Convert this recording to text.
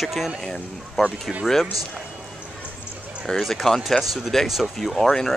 Chicken and barbecued ribs. There is a contest through the day, so if you are interested.